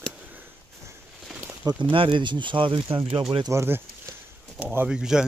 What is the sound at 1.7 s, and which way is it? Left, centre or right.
Speech, right.